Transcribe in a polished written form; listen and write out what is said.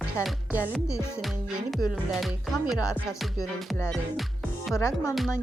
Gelin dizisinin yeni bölümleri, kamera arkası görüntüleri. Fragmanından.